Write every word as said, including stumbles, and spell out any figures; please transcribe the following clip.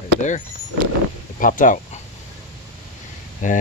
Right there, it popped out.